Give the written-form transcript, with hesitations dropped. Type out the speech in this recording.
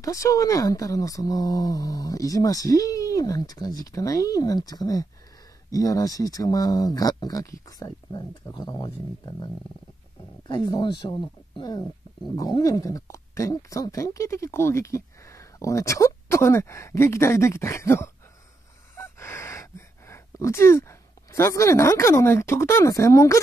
多少はね、あんたらのその、いじましい、なんちゅうか、意地汚い、なんちゅうかね、いやらしいちゅうか、まあ、ガキ臭い、なんちゅうか、子供じみたなんか依存症の、ね、ゴンゲみたいな、その典型的攻撃をね、ちょっとはね、撃退できたけど、うち、さすがになんかのね、極端な専門家。